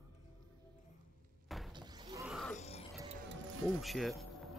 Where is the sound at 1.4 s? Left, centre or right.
Centre.